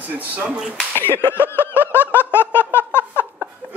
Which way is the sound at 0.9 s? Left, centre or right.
Left.